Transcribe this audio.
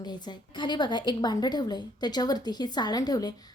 घ्यायचं आहे. खाली बघा एक भांडं ठेवलं आहे, त्याच्यावरती ही चाळण ठेवले.